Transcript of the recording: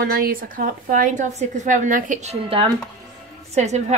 One I use I can't find, obviously, because we're having our kitchen done. So it's been put